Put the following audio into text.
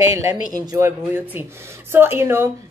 Let me enjoy royalty. So, you know,